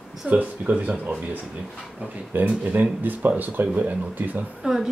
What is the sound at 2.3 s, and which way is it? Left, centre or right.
Speech, right.